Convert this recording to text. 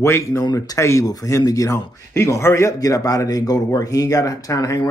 Waiting on the table for him to get home. He gonna hurry up, get up out of there and go to work. He ain't got time to hang around.